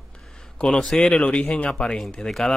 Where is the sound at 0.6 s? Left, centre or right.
Centre.